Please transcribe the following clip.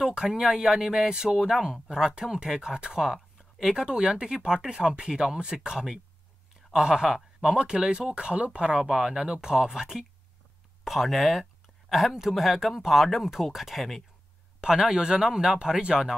कन्यायानिमेशोनं रथं ते गत्वा एकतो यन्तिः पाटिसम्पीतं सिक्खामि। आहाहा, मम क्लेशो खलु परवा ननु भवति। फने अहं तुम्हकं पाठं तु कथयामि। फनयोजनं न परिजानामि।